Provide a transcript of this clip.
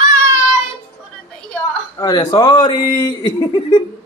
अरे सॉरी।